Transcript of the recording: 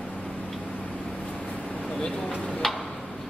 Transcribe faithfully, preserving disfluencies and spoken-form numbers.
왼쪽 오른쪽.